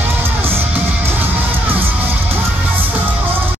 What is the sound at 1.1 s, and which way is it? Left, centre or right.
Music, right.